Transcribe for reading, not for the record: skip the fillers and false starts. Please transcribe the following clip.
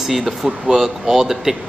See the footwork or the technique.